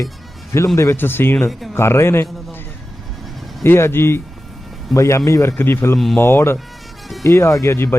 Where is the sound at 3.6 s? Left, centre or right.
Left.